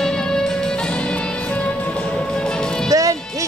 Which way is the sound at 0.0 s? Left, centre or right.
Centre.